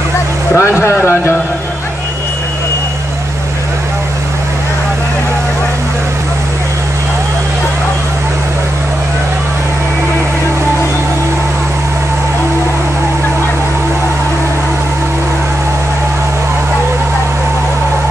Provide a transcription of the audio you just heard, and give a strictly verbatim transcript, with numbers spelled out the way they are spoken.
Ranjha Ranjha.